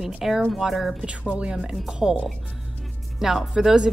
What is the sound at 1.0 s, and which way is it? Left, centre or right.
Speech, right.